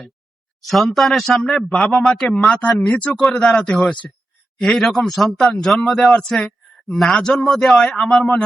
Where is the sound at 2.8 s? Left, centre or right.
Left.